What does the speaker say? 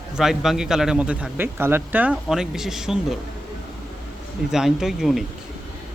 Bright বাঙ্গি কালারের মধ্যে থাকবে। কালারটা অনেক বেশি সুন্দর, ডিজাইনটাও ইউনিক।